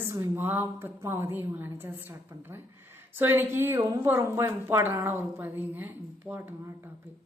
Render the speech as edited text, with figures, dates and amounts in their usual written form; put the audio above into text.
My mom Padmavathi, இவங்களை நினச்சா start பண்ணுறேன். ஸோ இன்றைக்கி ரொம்ப ரொம்ப இம்பார்ட்டண்டான ஒரு பதிவுங்க, இம்பார்ட்டண்டான டாபிக்.